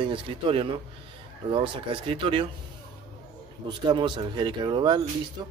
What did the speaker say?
En escritorio, ¿no? Nos vamos acá a escritorio, buscamos Angélica Global, listo.